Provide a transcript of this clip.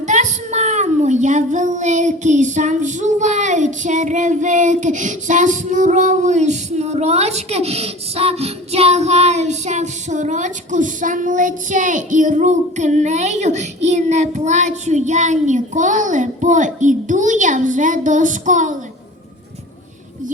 Та ж, мамо, я великий, сам взуваю черевики, зашнуровую шнурочки, сам вдягаюся в сорочку, сам лице і руки мию, і не плачу я ніколи, бо іду я вже до школи.